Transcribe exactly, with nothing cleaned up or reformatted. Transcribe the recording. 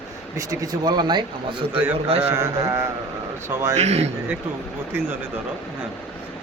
বৃষ্টি কিছু বলার নাই আমার শ্রদ্ধেয় বড় ভাই স্বপন ভাই। সবাই একটু তিনজনে ধরো, হ্যাঁ।